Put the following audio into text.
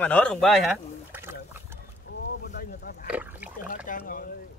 Mà nửa thùng bê hả? Ô, bên đây người ta hết trơn rồi.